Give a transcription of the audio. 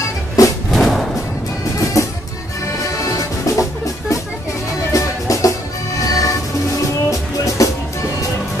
No fue suficiente.